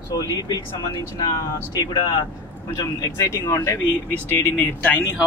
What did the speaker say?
So లీడ్విల్కి సంబంధించిన stay కూడా కొంచెం ఎగ్జైటింగ్గా ఉండే. We stayed in a tiny house.